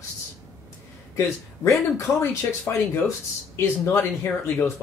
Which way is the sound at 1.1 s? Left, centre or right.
Left.